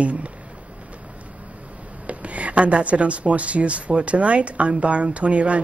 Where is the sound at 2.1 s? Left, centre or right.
Right.